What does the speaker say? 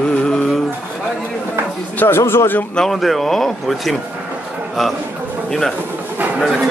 자, 점수가 지금 나오는데요. 우리 팀. 아, 유나.